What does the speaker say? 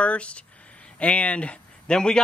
First, and then we got